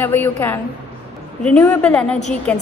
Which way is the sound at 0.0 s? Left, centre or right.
Centre.